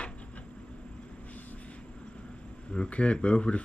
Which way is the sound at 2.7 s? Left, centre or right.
Left.